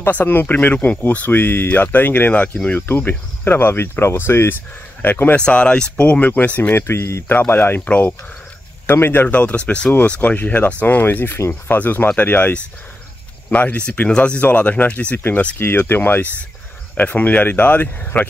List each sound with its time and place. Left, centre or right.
0.1 s speech: left
5.3 s speech: left
6.7 s speech: left
7.2 s speech: left
7.9 s speech: left
8.9 s speech: left
9.3 s speech: left
11.3 s speech: left
11.7 s speech: left
15.1 s speech: left
16.9 s speech: left